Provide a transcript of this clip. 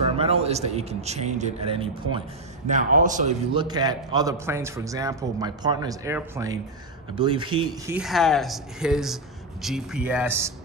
Experimental is that you can change it at any point. Now, also, if you look at other planes, for example, my partner's airplane, I believe he has his GPS.